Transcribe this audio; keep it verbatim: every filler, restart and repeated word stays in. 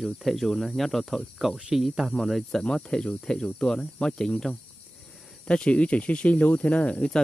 Rủ thể rủ nó nhớ rồi thổi cậu sĩ ta mà nó dạy mất thể rủ thể rủ tua đấy mất chính trong ta chỉ ư chẳng xí xí lưu thế nó ư.